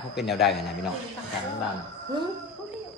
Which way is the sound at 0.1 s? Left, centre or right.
Centre.